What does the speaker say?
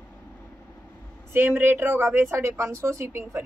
Same rate रहोगा bay, 550, shipping free.